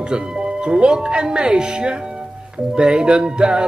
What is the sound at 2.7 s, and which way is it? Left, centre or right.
Music, centre.